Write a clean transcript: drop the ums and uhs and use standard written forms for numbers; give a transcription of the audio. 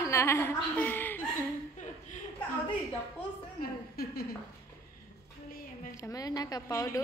Na. Cov muaj lub hnab kaus paub dub.